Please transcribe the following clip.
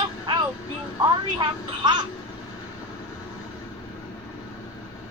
Out. You already have caught.